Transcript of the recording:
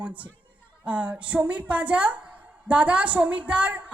মঞ্চে সমীর পাঁজা দাদা, সমীর দার।